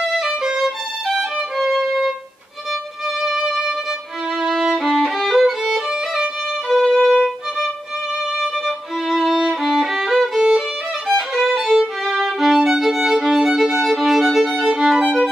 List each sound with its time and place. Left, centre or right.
0.0 s violin: centre
3.2 s music: centre
4.4 s violin: centre